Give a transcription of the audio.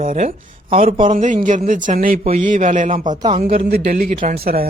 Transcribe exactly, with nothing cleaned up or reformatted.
அவர் பிறந்து இங்கேருந்து சென்னை போய் வேலையெல்லாம் பார்த்து அங்கேருந்து டெல்லிக்கு டிரான்ஸ்ஃபர்.